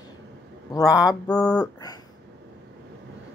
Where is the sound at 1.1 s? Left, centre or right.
Centre.